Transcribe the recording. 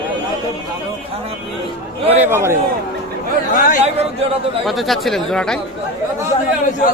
ওরে বাবা রে বাবা। কত চাচ্ছিলেন জোড়াটাই?